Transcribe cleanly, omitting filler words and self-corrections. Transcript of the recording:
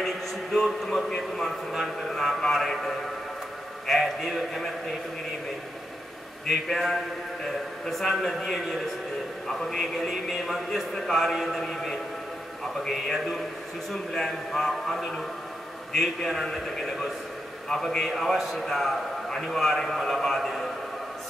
ශුද්ධෝත්තම පියතුමන් සඳහන් කරන ආකාරයට ඈ දේව කැමැත්ත ඉටු කිරීමෙන් දෙවිපියාණන්ට ප්‍රසන්න දියණිය ලෙසද අපගේ ගැලවීමේ මධ්‍යස්ථකාරියද වීමෙන් අපගේ යැදුම් සුසුම් ලෑම් හා කඳුළු දෙවිපියාණන් වෙත ගෙන ගොස් අපගේ අවශ්‍යතා අනිවාර්යයෙන්ම ලබා දෙන.